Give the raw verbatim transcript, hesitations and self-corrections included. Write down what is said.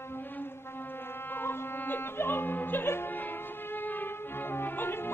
Oh, chi piange?